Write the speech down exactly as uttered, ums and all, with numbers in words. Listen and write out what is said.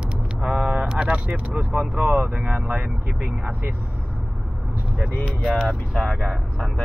Uh, adaptive cruise control dengan lane keeping assist. Jadi ya bisa agak santai.